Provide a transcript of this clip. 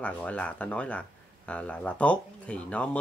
Là gọi là ta nói là tốt thì nó mới.